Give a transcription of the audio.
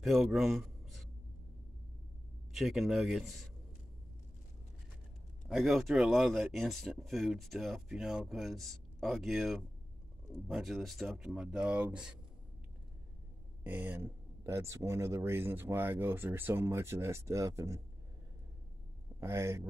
Pilgrim's chicken nuggets. I go through a lot of that instant food stuff, you know, because I'll give a bunch of the stuff to my dogs. And that's one of the reasons why I go through so much of that stuff. And I